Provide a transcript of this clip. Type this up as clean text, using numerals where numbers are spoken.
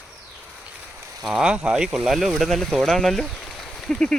ആ ഹായ്, കൊള്ളാലോ, ഇവിടെ നല്ല തോടാണല്ലോ.